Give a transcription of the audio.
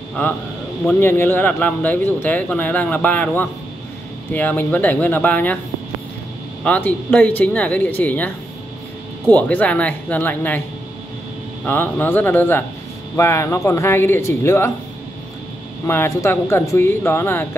Đó, muốn nhân cái nữa đặt 5 đấy, ví dụ thế, con này đang là 3 đúng không? Thì mình vẫn để nguyên là 3 nhá. Đó, thì đây chính là cái địa chỉ nhá của cái dàn này, dàn lạnh này. Đó, nó rất là đơn giản. Và nó còn hai cái địa chỉ nữa mà chúng ta cũng cần chú ý, đó là.